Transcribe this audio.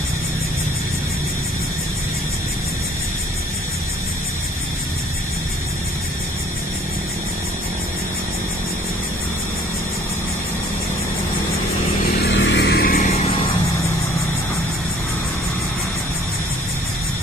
(no speech)